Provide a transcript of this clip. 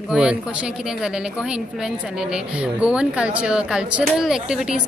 गोंयान कशें कितें जालेलें, कशें influence जालेलें, Goan culture, cultural activities.